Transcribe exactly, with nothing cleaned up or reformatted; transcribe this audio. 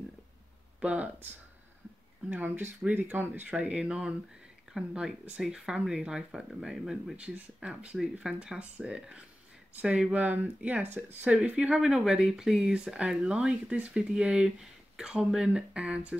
But no, I'm just really concentrating on kind of like, say, family life at the moment, which is absolutely fantastic. So um, yes, so if you haven't already, please uh, like this video, comment and